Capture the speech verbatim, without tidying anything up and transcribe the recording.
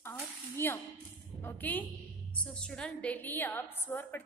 और य। Okay, so student, daily आप स्वर।